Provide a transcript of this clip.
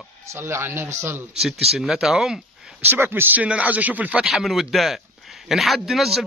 صلي على النبي صلي. ست سنات اهم. سيبك من السن، أنا عايز أشوف الفتحة من قدام. ان حد نزل.